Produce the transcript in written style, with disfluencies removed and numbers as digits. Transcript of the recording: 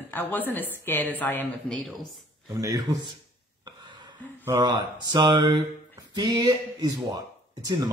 I wasn't as scared as I am of needles. Of needles. All right. So fear is what? It's in the